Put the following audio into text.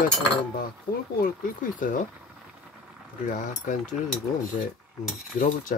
지금 막 뽀글뽀글 끓고 있어요. 물을 약간 줄여주고 이제 늘어붙지.